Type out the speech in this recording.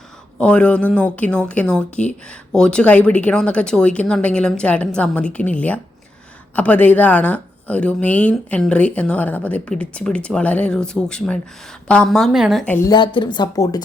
ഓരോന്നും നോക്കി നോക്കി നോക്കി ഓച്ചു കൈ പിടിക്കണമെന്നൊക്കെ ചോദിക്കുന്നുണ്ടെങ്കിലും ചേട്ടൻ സമ്മതിക്കണില്ല. അപ്പോൾ അത് ഇതാണ് ഒരു മെയിൻ എൻട്രി എന്ന് പറയുന്നത്. അപ്പോൾ അത് പിടിച്ച് പിടിച്ച് വളരെ ഒരു സൂക്ഷ്മമായിട്ട്. അപ്പോൾ അമ്മാമ്മയാണ് എല്ലാത്തിനും സപ്പോർട്ട്.